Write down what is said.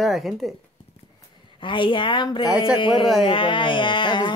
La gente. Ay, hambre. Ahí se acuerda de cuando Ay, estás.